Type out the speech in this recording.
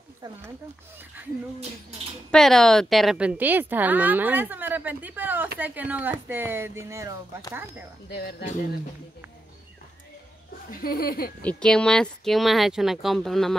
Hasta el momento. Ay, no, gracias. Pero te arrepentiste al momento. Por eso me arrepentí, pero sé que no gasté dinero bastante, va. De verdad, te arrepentiste. ¿Y quién más ha hecho una compra, una